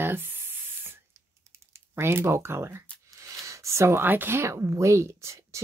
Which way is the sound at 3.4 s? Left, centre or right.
Right.